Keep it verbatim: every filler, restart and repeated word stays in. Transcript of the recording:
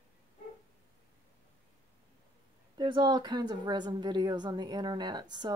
There's all kinds of resin videos on the internet, so